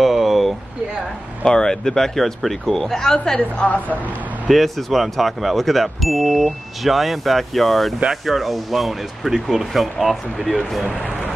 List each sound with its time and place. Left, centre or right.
0.0 s vehicle: centre
1.4 s speech: centre
3.3 s a woman's voice: left
4.5 s speech: centre